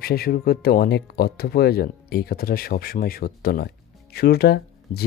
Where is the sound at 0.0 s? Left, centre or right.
Left.